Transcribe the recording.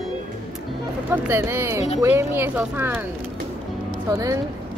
첫 번째는 보헤미에서 산, 저는